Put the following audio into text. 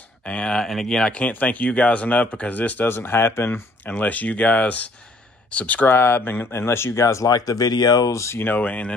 And again, I can't thank you guys enough because this doesn't happen unless you guys subscribe and unless you guys like the videos, you know, and